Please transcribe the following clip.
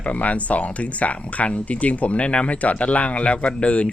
ประมาณ 2-3 คัน จริงๆ ผมแนะนำให้จอดด้านล่างแล้วก็เดิน